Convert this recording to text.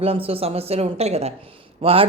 Problems, సమస్యలు ఉంటాయి కదా. వాడు.